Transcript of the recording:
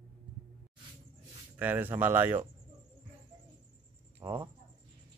Tingnan sa malayo. Oh.